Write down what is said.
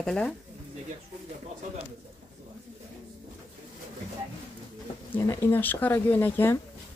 Yana ina shu qora ko'ylak ham.